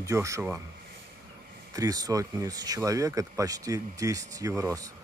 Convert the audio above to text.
Дешево. 3 сотни с человека, это почти 10 евросов.